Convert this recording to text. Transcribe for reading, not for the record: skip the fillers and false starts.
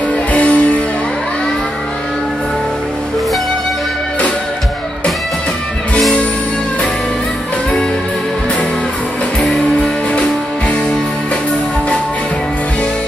(no speech)